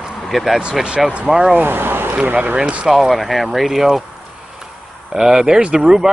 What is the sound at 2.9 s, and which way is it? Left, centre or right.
Speech, centre.